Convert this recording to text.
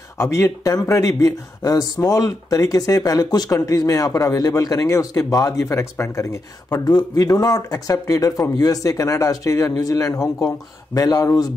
अब ये temporary small तरीके से पहले कुछ कंट्रीज में यहाँ पर अवेलेबल करेंगे, उसके बाद ये फिर एक्सपेंड करेंगे। But we do not accept trader from USA, Canada, Australia, New Zealand, Hong Kong, Belarus,